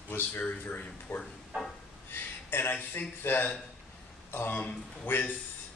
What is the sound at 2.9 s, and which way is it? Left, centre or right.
Speech, left.